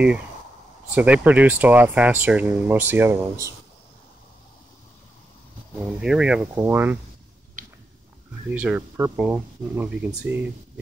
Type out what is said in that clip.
So they produced a lot faster than most of the other ones. Here we have a cool one. These are purple. I don't know if you can see.